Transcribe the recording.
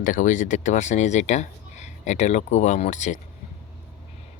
দেখাবো। এই যে দেখতে পাচ্ছেন, এই যেটা, এটা হলো কুবা মসজিদ।